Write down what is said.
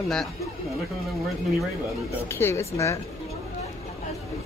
Isn't it? Yeah, look at the little mini Ray-Ban. It's cute, isn't it?